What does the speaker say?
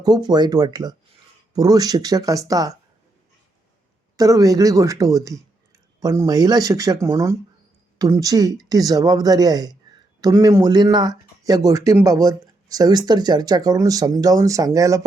खूप वाईट वाटलं. पुरुष शिक्षक असता तर वेगळी गोष्ट होती, पण महिला शिक्षक म्हणून तुमची ती जबाबदारी आहे. तुम्ही मुलींना या गोष्टींबाबत सविस्तर चर्चा करून समजावून सांगायला.